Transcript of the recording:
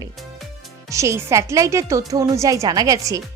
সেই স্যাটেলাইটের তথ্য অনুযায়ী জানা গেছে,